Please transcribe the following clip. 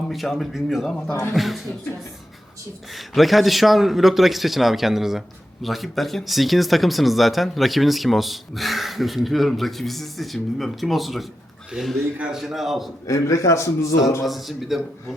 Mı Kamil bilmiyordu ama tamam. Çift. Hadi şu an vlogda rakip seçin abi kendinize. Rakip derken? Siz ikiniz takımsınız zaten. Rakibiniz kim olsun? Bilmiyorum, rakibi siz seçin, bilmiyorum. Kim olsun rakip? Emre'yi karşına al. Emre karşımızda olur. Sarması için bir de bunu.